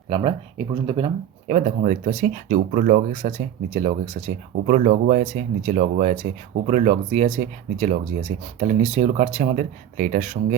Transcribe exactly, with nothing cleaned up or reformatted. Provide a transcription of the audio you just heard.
তাহলে আমরা এই পর্যন্ত পেলাম। এবার দেখো, আমরা দেখতে পাচ্ছি যে উপরে লগ এক্স আছে, নিচে লগ এক্স আছে, উপরে লগ ওয়াই আছে, নিচে লগ ওয়াই আছে, উপরে লগ জি আছে, নিচে লগ জি আছে। তাহলে নিশ্চয়ই এগুলো কাটছে আমাদের। তাহলে এটার সঙ্গে।